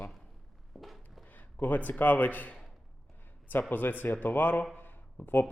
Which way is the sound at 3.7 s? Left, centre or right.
Left.